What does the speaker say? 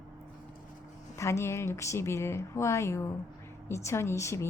다니엘 60일 후아유 2022.